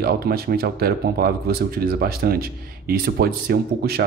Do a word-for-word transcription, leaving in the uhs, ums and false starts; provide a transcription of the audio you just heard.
Automaticamente altera para uma palavra que você utiliza bastante. E isso pode ser um pouco chato.